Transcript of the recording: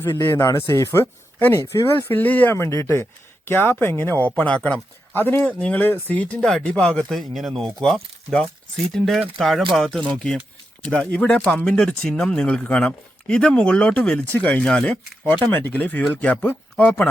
Fill ചെയ്യുന്നതാണ് safe. ഇനി fuel fill ചെയ്യാൻ വേണ്ടിയിട്ട് ക്യാപ്പ് എങ്ങനെ ഓപ്പൺ ആക്കണം? അതിന് നിങ്ങൾ സീറ്റിന്റെ അടിഭാഗത്ത് ഇങ്ങനെ നോക്കുക. ഇതാ സീറ്റിന്റെ താഴെ ഭാഗത്ത് നോക്കി, ഇതാ ഇവിടെ പമ്പിന്റെ ഒരു ചിഹ്നം നിങ്ങൾക്ക് കാണാം. ഇത് മുകളിലോട്ട് വലിച്ചു കഴിഞ്ഞാൽ automatically fuel cap open.